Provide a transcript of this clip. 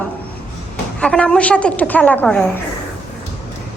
এখন আম্মুর সাথে একটু খেলা করো।